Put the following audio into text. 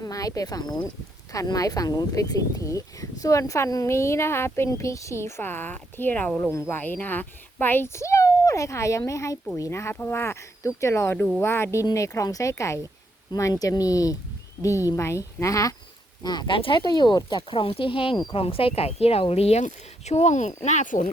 ไม้ไปฝั่งนู้นคันไม้ฝั่งนู้นพริกสิทธีส่วนฝั่งนี้นะคะเป็นพริกชี้ฟ้าที่เราลงไว้นะคะ ใบเขียวเลยค่ะยังไม่ให้ปุ๋ยนะคะ เพราะว่าตุ๊กจะรอดูว่าดินในคลองไส้ไก่ มันจะมีดีไหมนะคะ การใช้ประโยชน์จากคลองที่แห้งคลองไส้ไก่ที่เราเลี้ยงช่วงหน้าฝน